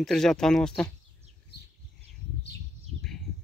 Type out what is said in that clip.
Întârziat anul ăsta.